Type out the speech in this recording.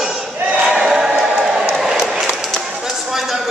Let's find out.